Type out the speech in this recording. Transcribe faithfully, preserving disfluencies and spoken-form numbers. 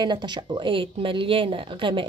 تشققات، مليانة غمقان.